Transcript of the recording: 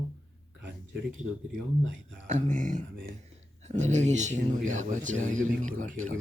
간절히 기도드리옵나이다. 아멘. 아멘. 하늘에 계신 우리 아버지여, 이름이 거룩히.